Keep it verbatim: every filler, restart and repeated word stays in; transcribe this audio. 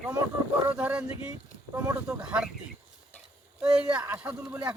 টমেটোর পরে ধরেন যে কি টমেটো তো ঘাটতি, তো এই যে আসাদুল বলে।